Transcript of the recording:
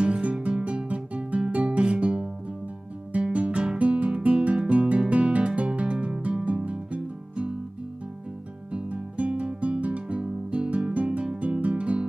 (no speech)